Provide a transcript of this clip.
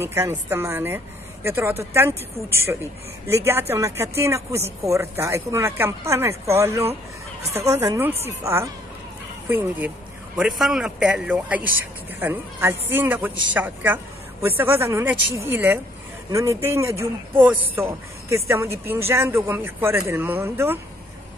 I cani stamane e ho trovato tanti cuccioli legati a una catena così corta e con una campana al collo. Questa cosa non si fa. Quindi vorrei fare un appello agli sciaccani, al sindaco di Sciacca: questa cosa non è civile, non è degna di un posto che stiamo dipingendo come il cuore del mondo.